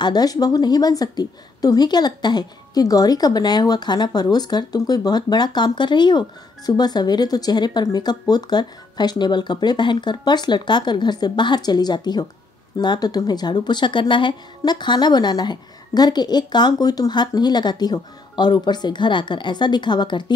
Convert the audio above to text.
आदर्श बहू नहीं बन सकती। तुम्हें क्या लगता है कि गौरी का बनाया हुआ खाना परोस कर तुम कोई बहुत बड़ा काम कर रही हो? सुबह सवेरे तो चेहरे पर मेकअप पोत कर, फैशनेबल कपड़े पहनकर, पर्स लटका कर घर से बाहर चली जाती हो। ना तो तुम्हें झाड़ू पोछा करना है, ना खाना बनाना है। घर के एक काम को भी तुम हाथ नहीं लगाती हो और ऊपर से घर आकर ऐसा दिखावा करती।